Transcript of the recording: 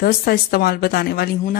10 सा इस्तेमाल बताने वाली हूँ ना।